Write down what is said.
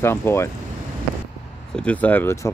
Some point. So just over the top.